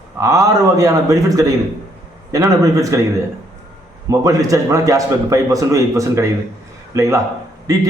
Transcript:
ஆறு வகையான பெனிஃபிட்ஸ் கிடைக்குது. என்னென்ன பெனிஃபிட்ஸ் கிடைக்குது? மொபைல் ரீசார்ஜ் பண்ணால் கேஷ்பேக் 5% 8% கிடைக்குது இல்லைங்களா? டிடி.